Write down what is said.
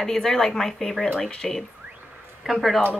These are like my favorite like shades compared to all the